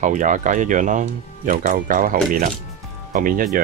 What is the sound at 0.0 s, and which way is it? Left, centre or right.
Speech, right.